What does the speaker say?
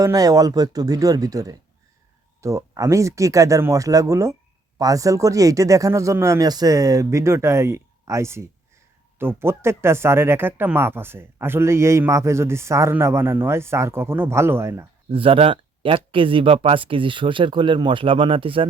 না অল্প একটু ভিডিওর ভিতরে। তো আমি কি কায়দার মশলাগুলো পার্সেল করি এইটা দেখানোর জন্য আমি আছে ভিডিওটাই আইছি। তো প্রত্যেকটা চারের এক একটা মাপ আছে। আসলে এই মাপে যদি চার না বানানো হয় চার কখনো ভালো হয় না। যারা 1 কেজি বা 5 কেজি সর্ষের খোলের মশলা বানাতে চান।